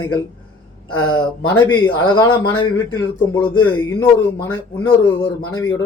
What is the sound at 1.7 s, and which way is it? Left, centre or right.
Speech, centre.